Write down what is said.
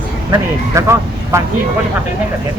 นั่นเอง แล้วก็บางที่เขาก็จะทำเป็นแท่งแบบนี้